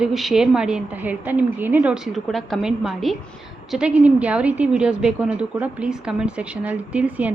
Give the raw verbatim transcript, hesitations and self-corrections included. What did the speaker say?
Share ಮಾಡಿ ಅಂತ ಹೇಳ್ತಾ, ನಿಮ್ಗೆ ಏನೇ ಡೌಟ್ಸ್ ಇದ್ದರೂ ಕೂಡ ಕಮೆಂಟ್ ಮಾಡಿ. ಜೊತೆಗೆ ನಿಮ್ಗೆ ಯಾವ ರೀತಿ ವೀಡಿಯೋಸ್ ಬೇಕು ಅನ್ನೋದು ಕೂಡ ಪ್ಲೀಸ್ ಕಮೆಂಟ್ ಸೆಕ್ಷನಲ್ಲಿ ತಿಳಿಸಿ.